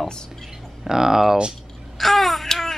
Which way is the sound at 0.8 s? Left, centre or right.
Centre.